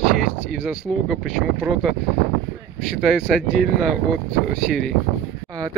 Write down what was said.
Честь и заслуга, почему Прото считается отдельно от серии.